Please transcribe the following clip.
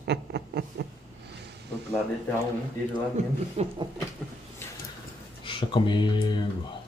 Do outro lado ele tem a unha dele lá dentro. Deixa comigo.